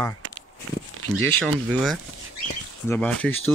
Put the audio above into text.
50 były. Zobaczyć tu.